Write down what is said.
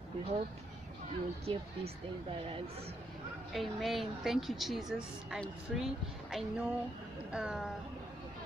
We hope you will keep this day by us. Amen. Thank you, Jesus. I'm free. I know.